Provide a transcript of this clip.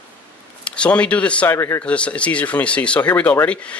So let me do this side right here because it's easier for me to see. So here we go. Ready?